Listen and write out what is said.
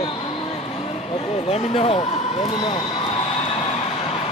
Okay, let me know. Let me know.